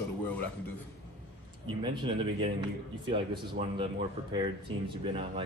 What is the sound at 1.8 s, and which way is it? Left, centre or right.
Speech, centre.